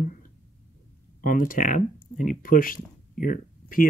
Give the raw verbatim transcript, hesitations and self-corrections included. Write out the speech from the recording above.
On the tab, and you push your P